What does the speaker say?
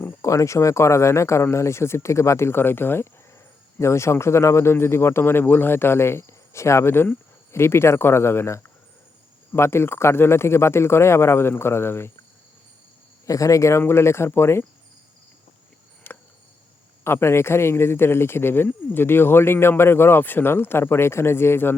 অনেক সময় করা যায় না, কারণ নাহলে সচিব থেকে বাতিল করাইতে হয়। যেমন সংশোধন আবেদন যদি বর্তমানে ভুল হয় তাহলে সে আবেদন রিপিট আর করা যাবে না, বাতিল কার্যালয় থেকে বাতিল করে আবার আবেদন করা যাবে। এখানে গ্রামগুলো লেখার পরে আপনার এখানে ইংরেজিতে এটা লিখে দেবেন, যদিও হোল্ডিং নাম্বারের ঘর অপশনাল। তারপরে এখানে যে